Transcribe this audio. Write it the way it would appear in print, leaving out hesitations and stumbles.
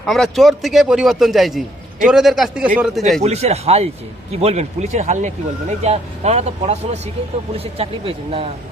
আমরা চোর থেকে পরিবর্তন চাইছি, চোরেদের কাছ থেকে সরাতে চাইছি। পুলিশের হাল যে কি বলবেন, পুলিশের হাল নিয়ে কি বলবেন? এই যা তারা তো পড়াশোনা শিখেই তো পুলিশের চাকরি পেয়েছেন না।